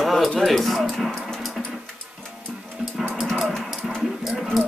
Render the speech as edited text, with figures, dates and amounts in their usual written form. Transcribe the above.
Ah, nice.